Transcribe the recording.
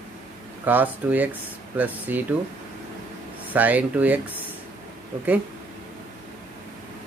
Cos 2x plus c2 sin 2x, okay.